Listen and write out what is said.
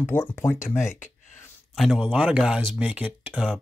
Important point to make. I know a lot of guys make it.